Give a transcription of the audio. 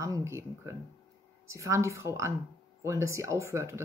Geben können. Sie fahren die Frau an, wollen, dass sie aufhört und